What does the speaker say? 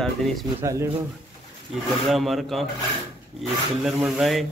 4 दिन इस मसाले को। ये चल रहा है हमारा काम, ये पिलर बन रहा है।